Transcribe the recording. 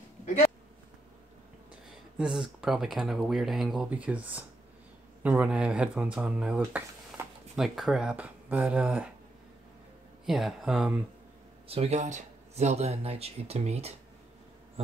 Okay. This is probably kind of a weird angle because number one, I have headphones on and I look like crap, but yeah, so we got Zelda and Nightshade to meet.